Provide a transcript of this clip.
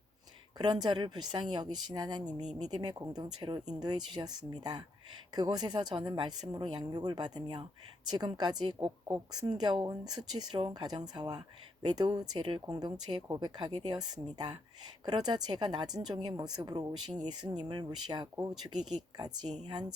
그런 저를 불쌍히 여기신 하나님이 믿음의 공동체로 인도해 주셨습니다. 그곳에서 저는 말씀으로 양육을 받으며 지금까지 꼭꼭 숨겨온 수치스러운 가정사와 외도의 죄를 공동체에 고백하게 되었습니다. 그러자 제가 낮은 종의 모습으로 오신 예수님을 무시하고 죽이기까지 한